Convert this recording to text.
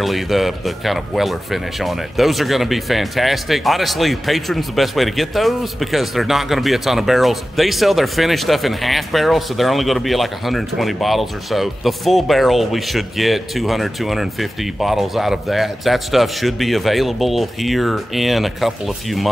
The kind of Weller finish on it. Those are going to be fantastic. Honestly, Patron's the best way to get those because they're not going to be a ton of barrels. They sell their finished stuff in half barrels, so they're only going to be like 120 bottles or so. The full barrel, we should get 200, 250 bottles out of that. That stuff should be available here in a couple of few months.